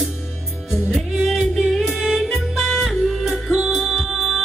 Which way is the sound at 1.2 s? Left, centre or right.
Centre.